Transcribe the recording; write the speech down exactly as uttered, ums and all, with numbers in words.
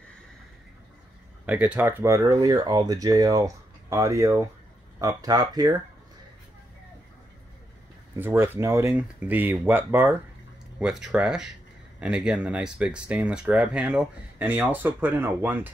Like I talked about earlier, all the J L audio up top here. It's worth noting the wet bar with trash, and again the nice big stainless grab handle. And he also put in a one